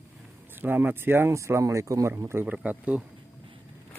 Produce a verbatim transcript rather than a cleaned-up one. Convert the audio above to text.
Selamat siang, assalamualaikum warahmatullahi wabarakatuh.